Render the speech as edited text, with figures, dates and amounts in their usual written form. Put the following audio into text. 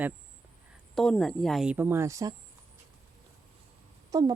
แบบ ต้นอ่ะใหญ่ประมาณสัก ต้นมะ